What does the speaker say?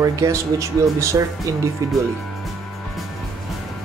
Guests, which will be served individually.